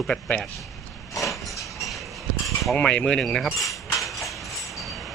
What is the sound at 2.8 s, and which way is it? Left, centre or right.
Speech, centre.